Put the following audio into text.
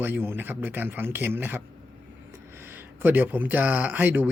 อยู่นะครับ โดยการฝังเข็มนะครับ ก็เดี๋ยวผมจะให้ดู